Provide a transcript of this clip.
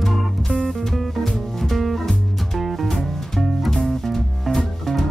(no speech)